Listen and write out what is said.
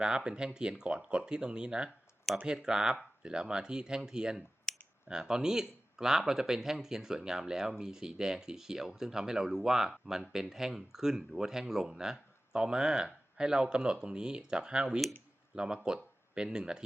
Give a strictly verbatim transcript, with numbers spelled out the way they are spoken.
ราฟเป็นแท่งเทียนก่อนกดที่ตรงนี้นะ ประเภทกราฟเสร็จแล้วมาที่แท่งเทียน อ่าตอนนี้กราฟเราจะเป็นแท่งเทียนสวยงามแล้วมีสีแดงสีเขียว ซึ่งทำให้เรารู้ว่ามันเป็นแท่งขึ้นหรือว่าแท่งลงนะ ต่อมาให้เรากำหนดตรงนี้จาก ห้า วิ เรามากดเป็น หนึ่ง นาที